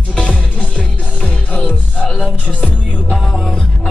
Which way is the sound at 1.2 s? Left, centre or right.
Left.